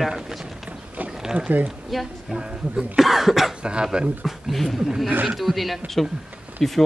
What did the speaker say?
Anche sì. Ok. Yeah, Ok. It's a habit. Un'abitudine. So if you